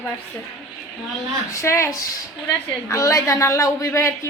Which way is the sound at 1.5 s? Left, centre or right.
Left.